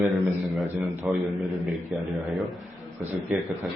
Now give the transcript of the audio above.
열매를 맺는 가지는 더 열매를 맺게 하려 하여 그것을 깨끗하게.